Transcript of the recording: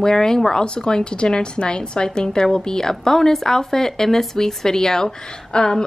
Wearing. We're also going to dinner tonight, so I think there will be a bonus outfit in this week's video.